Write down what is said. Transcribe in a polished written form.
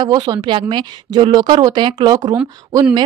वो सोनप्रयाग में जो लॉकर होते हैं, क्लॉक रूम, उनमें